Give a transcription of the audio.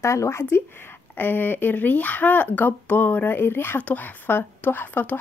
لوحدي. الريحة جبارة، الريحة تحفة تحفة تحفة.